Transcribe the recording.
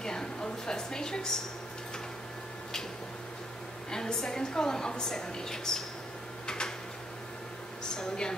Again, of the first matrix and the second column of the second matrix. So again,